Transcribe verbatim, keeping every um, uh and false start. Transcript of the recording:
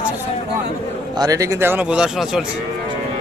আর এটি কিন্তু এখনো বোঝাশোনা চলছে।